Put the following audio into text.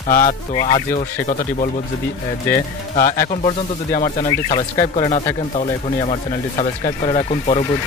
তো আজও সে কথাটি বলবো যদি যে এখন পর্যন্ত যদি আমার চ্যানেলটি সাবস্ক্রাইব করে না থাকেন তাহলে এখনই আমার চ্যানেলটি সাবস্ক্রাইব করে রাখুন। পরবর্তী।